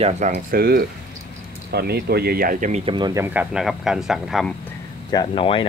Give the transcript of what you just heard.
จะสั่งซื้อ ตอนนี้ตัวใหญ่ๆจะมีจำนวนจำกัดนะครับ การสั่งทำ จะน้อย